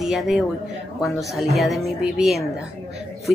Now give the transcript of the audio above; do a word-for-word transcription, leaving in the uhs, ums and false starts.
Día de hoy, cuando salía de mi vivienda, fui.